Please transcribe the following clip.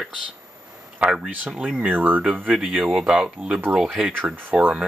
I recently mirrored a video about liberal hatred for America.